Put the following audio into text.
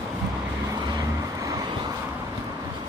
(no speech)